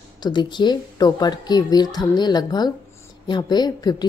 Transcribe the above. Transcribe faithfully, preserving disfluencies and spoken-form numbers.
तो देखिए टॉपर की विड्थ हमने लगभग यहाँ पे फिफ्टी।